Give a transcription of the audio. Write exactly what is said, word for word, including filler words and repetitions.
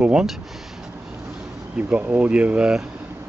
Want. You've got all your uh,